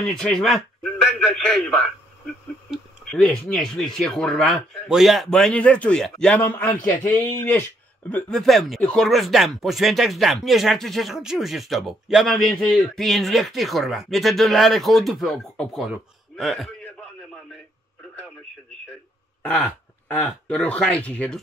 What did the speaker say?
Nie trzeźwa? Będę trzeźwa. Wiesz, nie śmiej się, kurwa, bo ja nie żartuję. Ja mam ankietę i wiesz, wypełnię. I kurwa zdam, po świętach zdam. Nie, żarty się skończyły się z tobą. Ja mam więcej pieniędzy jak ty, kurwa. Mnie te dolary koło dupy obchodzą. My wyjebane mamy. Ruchamy się dzisiaj. A, to ruchajcie się.